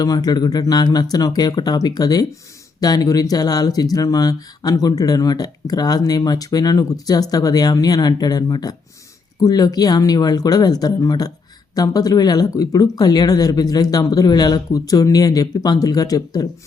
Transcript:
మాట్లాడుకుంటాడు. నాకు నచ్చని ఒకే ఒక టాపిక్ అదే, దాని గురించి అలా ఆలోచించడం అనుకుంటాడు అనమాట. ఇంకా రాజు నేను మర్చిపోయినా నువ్వు గుర్తు చేస్తావు కదా యామిని అని అంటాడు అనమాట. గుళ్ళోకి యామిని వాళ్ళు కూడా వెళ్తారనమాట. దంపతులు వీళ్ళు అలా ఇప్పుడు కళ్యాణం జరిపించడానికి దంపతులు వీళ్ళు అలా కూర్చోండి అని చెప్పి పంతులు గారు చెప్తారు.